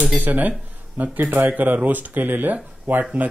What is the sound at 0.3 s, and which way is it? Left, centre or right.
Speech, right.